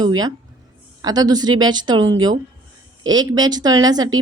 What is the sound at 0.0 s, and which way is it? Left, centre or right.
A woman's voice, centre.